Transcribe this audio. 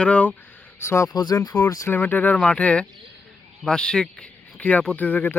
এছাড়াও সোয়া frozen foods লিমিটেডের মাঠে বার্ষিক ক্রীড়া প্রতিযোগিতা।